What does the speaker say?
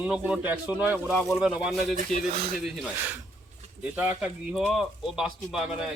অন্য কোনো ট্যাক্সও নয়। ওরা বলবে নবান্ন দিয়ে দিচ্ছি, এ দিয়ে দিচ্ছি, সে দিচ্ছি, নয়। এটা একটা গৃহ ও বাস্তু মানে।